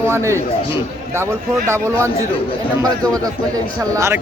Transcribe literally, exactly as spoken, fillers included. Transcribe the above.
One eight double four double one zero এই নাম্বারে যোগাযোগ করলে ইনশাল্লাহ। আরেক।